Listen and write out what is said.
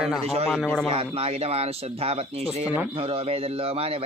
హోమాన్ని కూడా మనం చూస్తున్నాం.